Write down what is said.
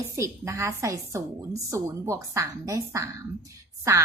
10นะคะ ใส่0 0บวก3ได้3 3